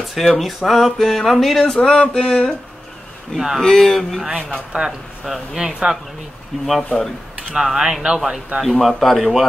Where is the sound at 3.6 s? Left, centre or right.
Centre.